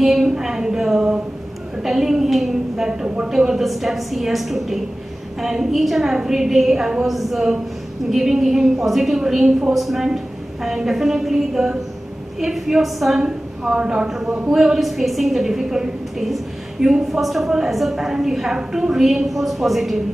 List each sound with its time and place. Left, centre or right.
0.0 s a woman's voice: centre
13.2 s a woman's voice: centre